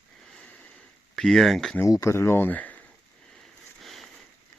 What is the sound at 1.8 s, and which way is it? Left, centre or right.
Speech, left.